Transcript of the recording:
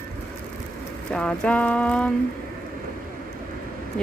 짜잔.